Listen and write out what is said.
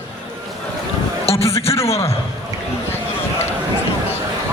32 numara.